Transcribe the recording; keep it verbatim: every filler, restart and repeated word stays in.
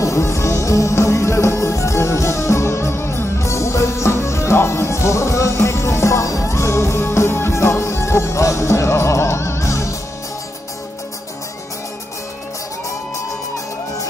Un pui de urs pe un drum, cu belciugi lanț, fără niciun sfanț, pe un cârp Bizanț o caldea.